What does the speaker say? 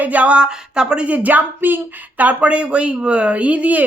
যাওয়া, তারপরে যে জাম্পিং, তারপরে ওই দিয়ে।